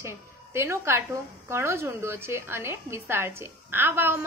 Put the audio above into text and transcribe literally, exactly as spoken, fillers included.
છે. તેનો કાંઠો ઘણો જ ઊંડો છે અને વિશાળ છે. આ વાવમાં.